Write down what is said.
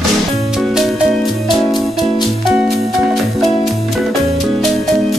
(no speech)